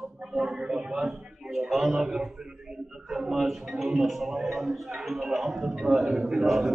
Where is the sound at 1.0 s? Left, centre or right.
Centre.